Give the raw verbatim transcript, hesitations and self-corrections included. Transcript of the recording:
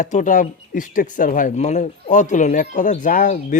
এতটা স্ট্রাকচার ভাই, মানে অতুলনীয় এক কথা যা।